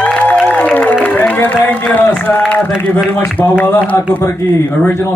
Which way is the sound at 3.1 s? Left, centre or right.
Left.